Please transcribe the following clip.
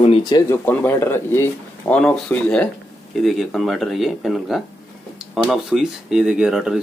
नीचे जो कन्वर्टर, ये on off switch है, ये देखिए कन्वर्टर, ये पैनल का on off switch, ये देखिए रोटरी।